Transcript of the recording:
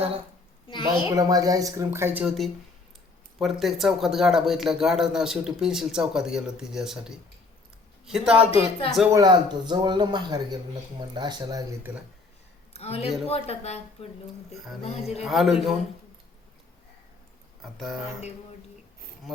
बायकोला माझी आईस्क्रीम खायची होती. प्रत्येक चौकात गाडा बघितला, गाडा नाव शेवटी पेन्सिल चौकात गेलो तिच्यासाठी. हिथं आलतो, जवळ आलतो, जवळ महागार गेलो. नको म्हणलं, आशा लागली तिला. गेलो. पोटात आग पडलं होते. आणि आलो घेऊन आता. भांडी मोडली.